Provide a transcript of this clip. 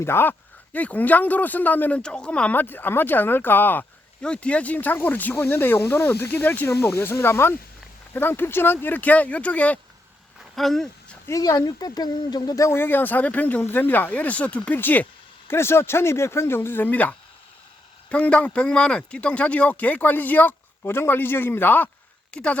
여기 공장 들어선다면은 조금 안 맞지 않을까. 여기 뒤에 지금 창고를 지고 있는데 용도는 어떻게 될지는 모르겠습니다만 해당 필지는 이렇게 이쪽에 여기 한 600평 정도 되고 여기 한 400평 정도 됩니다. 그래서 두 필지, 그래서 1200평 정도 됩니다. 평당 100만원, 기통차지역, 계획관리지역, 보존관리지역입니다. 기타.